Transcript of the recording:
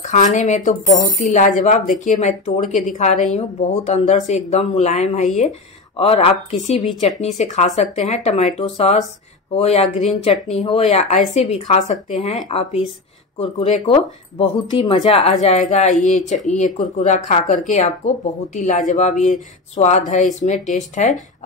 खाने में तो बहुत ही लाजवाब। देखिए मैं तोड़ के दिखा रही हूँ, बहुत अंदर से एकदम मुलायम है ये। और आप किसी भी चटनी से खा सकते हैं, टमाटो सॉस हो या ग्रीन चटनी हो या ऐसे भी खा सकते हैं आप इस कुरकुरे को। बहुत ही मज़ा आ जाएगा ये कुरकुरा खा करके आपको, बहुत ही लाजवाब ये स्वाद है, इसमें टेस्ट है।